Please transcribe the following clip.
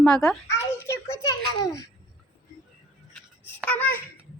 ಮಗ. ಅಲ್ಲಿ ಚಿಕ್ಕು ಚೆಂದ. ಅಮ್ಮ.